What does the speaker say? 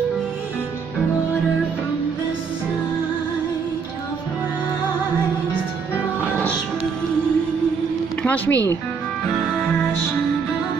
Water from the side of Christ, wash me. Wash me. Passion of